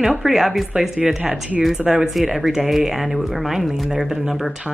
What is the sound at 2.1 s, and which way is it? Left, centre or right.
Speech, centre.